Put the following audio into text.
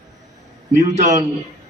Newton.